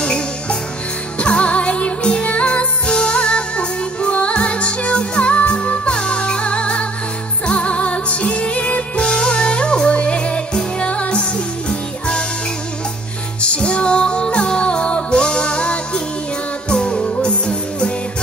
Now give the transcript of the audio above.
歹命煞陪我唱空吧，17八岁就是红，上路我行故事的。